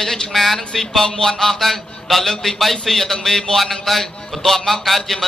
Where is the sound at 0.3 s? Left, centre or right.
Centre.